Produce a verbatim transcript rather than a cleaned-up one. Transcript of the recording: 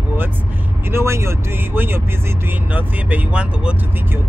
Words. You know, when you're doing, when you're busy doing nothing, but you want the world to think you're